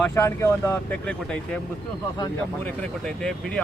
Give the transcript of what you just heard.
ಸ್ಮಶಾನಕ್ಕೆ ಒಂದು 10 ಎಕರೆ ಕೊಟ್ಟೈತೆ, ಮುಸ್ಲಿಂ ಸ್ಮಶಾನಕ್ಕೆ 3 ಎಕರೆ ಕೊಟ್ಟೈತೆ, ಬಿಡಿ.